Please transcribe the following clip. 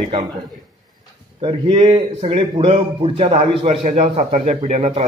काम करते. तर हे सगळे पुढच्या 10-20 वर्षाच्या सातारच्या पिढ्यांना त्रास.